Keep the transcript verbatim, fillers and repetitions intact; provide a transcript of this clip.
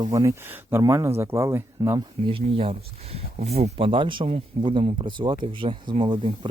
Вони нормально заклали нам нижній ярус. В подальшому будемо працювати вже з молодим.